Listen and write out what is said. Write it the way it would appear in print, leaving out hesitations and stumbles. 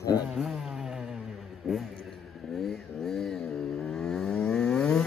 Had.